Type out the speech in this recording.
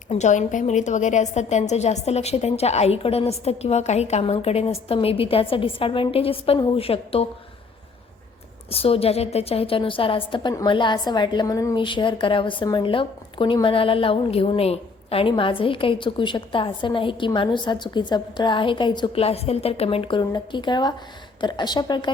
Joint फॅमिलीत वगैरे असतात, त्यांचं जास्त लक्ष त्यांच्या आईकडं नसतं किंवा काही कामांकडे नसतं. मे बी त्याचा डिसॲडव्हान्टेजेस पण होऊ शकतो. सो ज्याच्या त्याच्या ह्याच्यानुसार असतं, पण मला असं वाटलं म्हणून मी शेअर करावंसं म्हणलं. कोणी मनाला लावून घेऊ नये आणि माझंही काही चुकू शकतं, असं नाही की माणूस हा चुकीचा पुतळा आहे. काही चुकला असेल तर कमेंट करून नक्की कळवा. तर अशा प्रकारे.